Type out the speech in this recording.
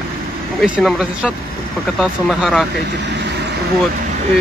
Если нам разрешат покататься на горах этих. Вот.